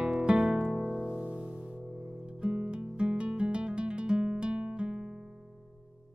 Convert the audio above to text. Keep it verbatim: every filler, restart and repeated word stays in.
(no speech)